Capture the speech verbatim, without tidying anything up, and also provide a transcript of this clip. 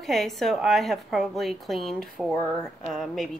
Okay, so I have probably cleaned for uh, maybe